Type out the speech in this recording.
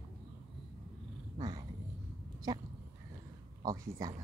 まるちゃん、お膝の。